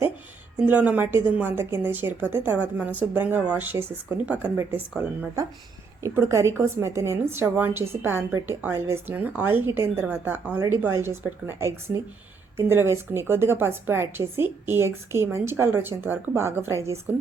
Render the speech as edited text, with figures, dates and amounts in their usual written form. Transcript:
ఇందులో ఉన్న మట్టి దుమ్ము అంతా కిందకి చేరిపోతే తర్వాత మనం శుభ్రంగా వాష్ చేసేసుకుని పక్కన పెట్టేసుకోవాలన్నమాట. ఇప్పుడు కర్రీ కోసం అయితే నేను స్టవ్ ఆన్ చేసి ప్యాన్ పెట్టి ఆయిల్ వేస్తున్నాను. ఆయిల్ హీట్ అయిన తర్వాత ఆల్రెడీ బాయిల్ చేసి పెట్టుకున్న ఎగ్స్ని ఇందులో వేసుకుని కొద్దిగా పసుపు యాడ్ చేసి ఈ ఎగ్స్కి మంచి కలర్ వచ్చేంత వరకు బాగా ఫ్రై చేసుకుని.